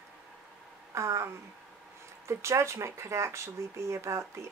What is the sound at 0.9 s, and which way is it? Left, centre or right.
Speech, right.